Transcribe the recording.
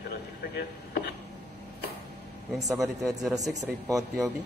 06, thank you. Wings Abadi 2806, report POB.